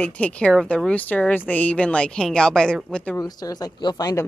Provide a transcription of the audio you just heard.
They take care of the roosters. They even like hang out with the roosters. Like you'll find them.